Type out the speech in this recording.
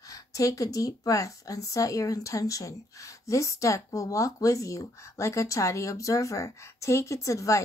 Take a deep breath and set your intention. This deck will walk with you like a chatty observer. Take its advice.